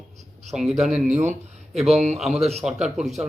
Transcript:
সংবিধানের নিয়ম এবং আমাদের সরকার পরিচালনা।